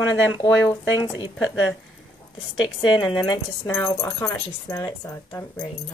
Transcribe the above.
One of them oil things that you put the sticks in and they're meant to smell, but I can't actually smell it, so I don't really know.